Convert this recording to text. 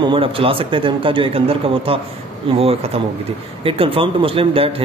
Movement अब चला सकते थे। उनका जो एक अंदर का वो था, वो ख़त्म हो गई थी। It confirmed to Muslim that।